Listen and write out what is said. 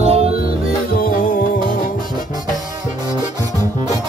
Olvido.